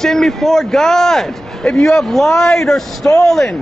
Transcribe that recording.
Sin before God. If you have lied or stolen.